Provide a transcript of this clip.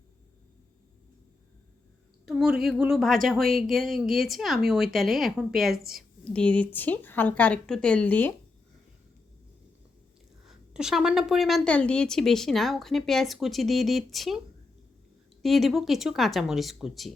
তো মুরগিগুলো ভাজা হয়ে গিয়েছে। আমি ওই তেলে এখন পেঁয়াজ দিয়ে দিচ্ছি, হালকা আরেকটু তেল দিয়ে। তো সামান্য পরিমাণ তেল দিয়েছি, বেশি না। ওখানে পেঁয়াজ কুচি দিয়ে দিচ্ছি, দিয়ে দিব কিছু কাঁচামরিচ কুচি।